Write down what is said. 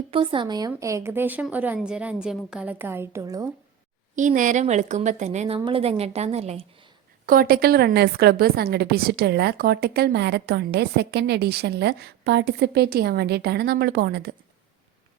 ഇപ്പോൾ സമയം ഏകദേശം ഒരു 5:30 5:45 ആയിട്ടുള്ളൂ. ഈ നേരം വെളുക്കുമ്പോൾ തന്നെ നമ്മളിതെങ്ങട്ടാന്നല്ലേ, Kottakkal runners club സംഘടിപ്പിച്ചിട്ടുള്ള Kottakkal മാരത്തോണിന്റെ second എഡീഷനിൽ participate ചെയ്യാൻ വേണ്ടിയിട്ടാണ് നമ്മൾ പോണത്.